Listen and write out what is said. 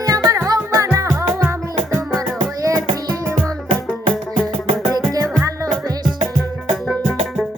আমার হও বা না হও, আমি তোমার হয়েছি, মন থেকে ভালোবেসেছি।